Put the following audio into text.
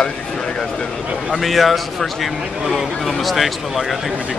How did you feel you guys did? I mean, yeah, it's the first game, little mistakes, but like I think we did.